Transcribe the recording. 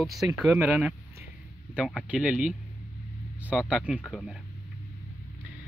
Todos sem câmera, né? Então aquele ali só tá com câmera.